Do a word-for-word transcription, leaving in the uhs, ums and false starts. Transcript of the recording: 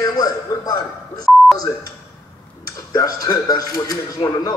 And what? What about it? What the f was it? That's that's what you niggas want to know.